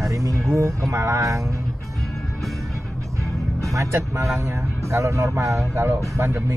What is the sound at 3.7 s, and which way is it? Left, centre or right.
A man's voice, right.